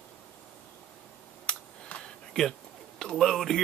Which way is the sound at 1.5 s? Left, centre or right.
Left.